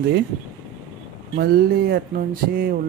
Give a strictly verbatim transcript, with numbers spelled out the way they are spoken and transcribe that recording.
మళ్ళీ అటు నుంచి.